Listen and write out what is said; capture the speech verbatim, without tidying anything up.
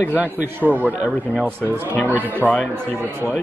Exactly sure what everything else is. Can't wait to try it and see what it's like.